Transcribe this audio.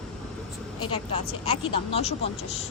এটা একটা আছে, একই দাম 950।